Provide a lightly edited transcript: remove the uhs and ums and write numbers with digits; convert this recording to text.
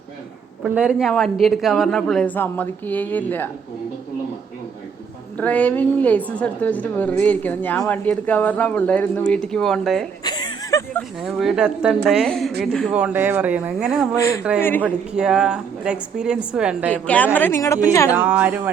പിള്ളേർ ഞാൻ വണ്ടി എടുക്കാൻ പറഞ്ഞാൽ പിള്ളേർ സമ്മതിക്കുകയില്ല. ഡ്രൈവിംഗ് ലൈസൻസ് എടുത്ത് വെച്ചിട്ട് വെറുതെ ഇരിക്കണം. ഞാൻ വണ്ടി എടുക്കാൻ പറഞ്ഞാൽ പിള്ളേർ ഇന്ന് വീട്ടിലേക്ക് പോകണ്ടേ, വീടെത്തണ്ടേ, വീട്ടിലേക്ക് പോകണ്ടേ പറയണം. എങ്ങനെ നമ്മൾ ഡ്രൈവിംഗ് പഠിക്കുക? ഒരു എക്സ്പീരിയൻസ് വേണ്ടേ? ക്യാമറ നിങ്ങളൊപ്പം ആരും.